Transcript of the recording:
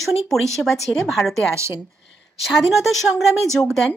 প্রশাসনিক পরিষেবা ছেড়ে ভারতে আসেন। স্বাধীনতা সংগ্রামে যোগ দেন।